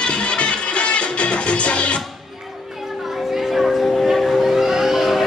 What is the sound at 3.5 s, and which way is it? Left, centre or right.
Music, centre.